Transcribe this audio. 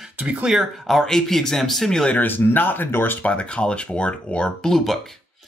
To be clear, our AP exam simulator is not endorsed by the College Board or Bluebook.